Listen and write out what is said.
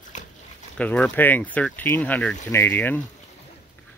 Because we're paying 1,300 Canadian.